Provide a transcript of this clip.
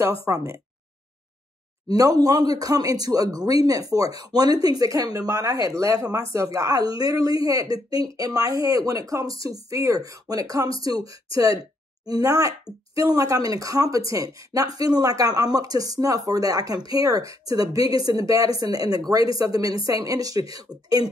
From it. No longer come into agreement for it. One of the things that came to mind, I had to laugh at myself, y'all. I literally had to think in my head when it comes to fear, when it comes to not feeling like I'm incompetent, not feeling like I'm up to snuff or that I compare to the biggest and the baddest and the greatest of them in the same industry. In